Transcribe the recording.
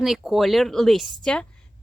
Колір листя.